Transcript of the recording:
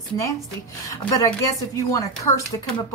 It's nasty. But I guess if you want a curse to come up